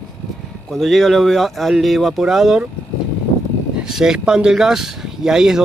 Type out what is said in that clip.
Cuando llega al evaporador se expande el gas y ahí es donde